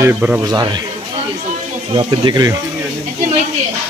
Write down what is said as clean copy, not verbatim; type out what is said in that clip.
ये बड़ा बाजार है, यहाँ पे देख रहे हो।